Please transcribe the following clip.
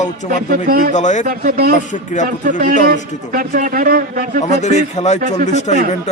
উচ্চ মাধ্যমিক বিদ্যালয়ের বার্ষিক ক্রীড়া প্রতিযোগিতা অনুষ্ঠিত। আমাদের এই খেলায় 40টা ইভেন্ট।